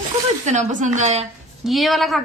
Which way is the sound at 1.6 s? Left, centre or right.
Centre.